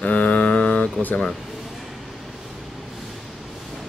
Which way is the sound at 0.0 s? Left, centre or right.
Left.